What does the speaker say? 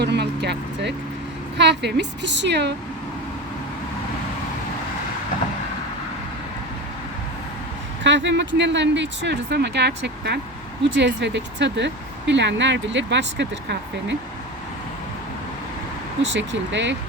Korumalık yaptık. Kahvemiz pişiyor. Kahve makinelerinde içiyoruz ama gerçekten bu cezvedeki tadı bilenler bilir, başkadır kahvenin. Bu şekilde.